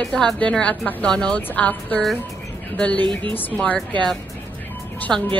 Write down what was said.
To have dinner at McDonald's after the ladies market Tiangge.